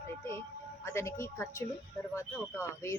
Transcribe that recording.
అయితే అతనికి ఖర్చులు తర్వాత ఒక 1000.